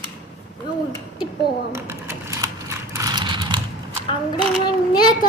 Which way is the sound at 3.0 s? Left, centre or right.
Centre.